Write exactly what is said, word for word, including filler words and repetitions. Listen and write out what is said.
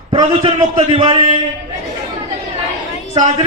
प्रदूषणमुक्त दिवाळी साजरी.